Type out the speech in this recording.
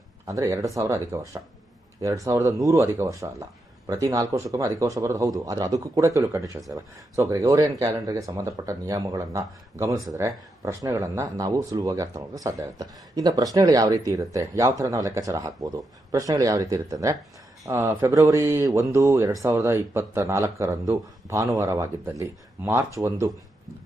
ಅಂದರೆ 2000 ಅಧಿಕ ವರ್ಷ, 2100 ಅಧಿಕ ವರ್ಷ ಅಲ್ಲ. ಪ್ರತಿ 4 ವರ್ಷಕ್ಕೊಮ್ಮೆ ಅಧಿಕ ವರ್ಷ ಬರೋದು ಹೌದು, ಆದರೆ ಅದಕ್ಕೂ ಕೂಡ ಕೆಲವು ಕಂಡೀಷನ್ಸ್ ಇವೆ. ಸೊ ಗ್ರೆಗೋರಿಯನ್ ಕ್ಯಾಲೆಂಡರ್ಗೆ ಸಂಬಂಧಪಟ್ಟ ನಿಯಮಗಳನ್ನು ಗಮನಿಸಿದ್ರೆ ಪ್ರಶ್ನೆಗಳನ್ನು ನಾವು ಸುಲಭವಾಗಿ ಅರ್ಥ ಮಾಡೋಕೆ ಸಾಧ್ಯ ಆಗುತ್ತೆ. ಇನ್ನು ಪ್ರಶ್ನೆಗಳು ಯಾವ ರೀತಿ ಇರುತ್ತೆ, ಯಾವ ಥರ ನಾವು ಲೆಕ್ಕಾಚಾರ ಹಾಕ್ಬೋದು, ಪ್ರಶ್ನೆಗಳು ಯಾವ ರೀತಿ ಇರುತ್ತೆ ಅಂದರೆ, ಫೆಬ್ರವರಿ 1, 2024ರಂದು ಭಾನುವಾರವಾಗಿದ್ದಲ್ಲಿ ಮಾರ್ಚ್ 1.